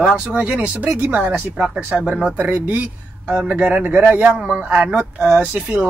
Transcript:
Langsung aja nih, sebenarnya gimana sih praktek cybernotary di negara-negara yang menganut civil